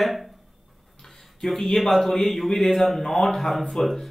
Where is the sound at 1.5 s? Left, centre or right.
Centre.